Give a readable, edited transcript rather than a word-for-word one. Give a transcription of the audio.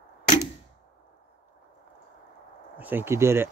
I think you did it.